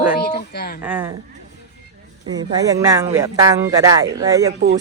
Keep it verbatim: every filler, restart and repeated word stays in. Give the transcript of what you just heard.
ปีทางกลาง อ่า นี่พระอยากนางแบบตั้งก็ได้พระอยากปู